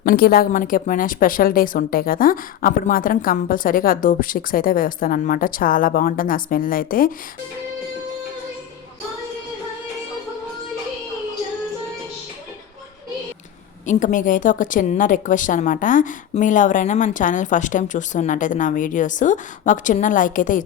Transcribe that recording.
మనకి ఇలాగ మనకి ఎప్పుడైనా స్పెషల్ డేస్ ఉంటాయి కదా, అప్పుడు మాత్రం కంపల్సరీగా ధూప్ స్టిక్స్ అయితే వేస్తాను అనమాట. చాలా బాగుంటుంది ఆ స్మెల్ అయితే. ఇంకా మీకైతే ఒక చిన్న రిక్వెస్ట్ అనమాట, మీరు ఎవరైనా మన channel first time చూస్తున్నట్టయితే నా వీడియోస్ ఒక చిన్న లైక్ అయితే.